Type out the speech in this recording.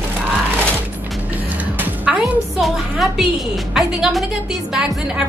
Guys, I am so happy. I think I'm gonna get these bags in every